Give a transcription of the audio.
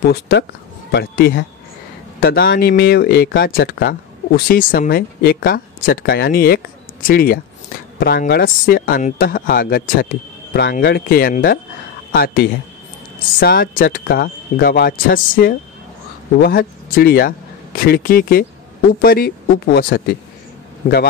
पुस्तक पढ़ती है। तदानीमेव एका चटका, उसी समय एका चटका यानी एक चिड़िया, प्रांगणस्य अंतः आगच्छति, प्रांगण के अंदर आती है। सा चटका गवाक्षस्य, वह चिड़िया खिड़की के ऊपरी उपवसति,